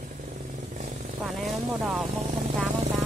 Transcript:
Quả này nó màu đỏ, màu cam cam cam cam.